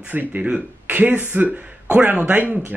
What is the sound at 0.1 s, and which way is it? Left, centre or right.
Speech, right.